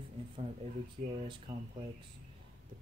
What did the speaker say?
In front of every QRS complex. The